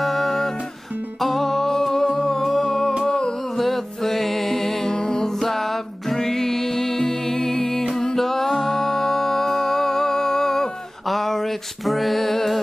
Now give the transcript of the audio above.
All the things I've dreamed of are expressed.